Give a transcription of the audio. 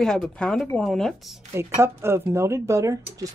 We have a pound of walnuts, a cup of melted butter, just